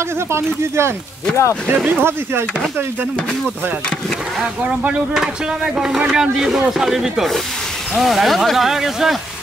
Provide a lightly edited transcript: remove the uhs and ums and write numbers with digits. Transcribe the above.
গেছে, পানি দিয়ে দেন। দিলাম। হেভি ভাজিছি আজ, দেখেন তো, এই দেখেন মুড়ির মতো হয়ে আছে। হ্যাঁ, গরম পানি উঠে রাখছিলাম, এই গরম পানি দিয়ে দেবো চালের ভিতর। হ্যাঁ, ভাজা হয়ে গেছে।